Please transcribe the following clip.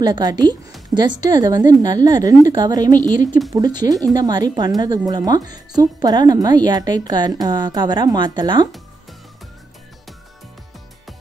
காட்டி ஜஸ்ட்டு அதை வந்து நல்லா ரெண்டு கவரையுமே இறுக்கி பிடிச்சி இந்த மாதிரி பண்ணுறது மூலமாக சூப்பராக நம்ம ஏர்டைட் கவராக மாற்றலாம்.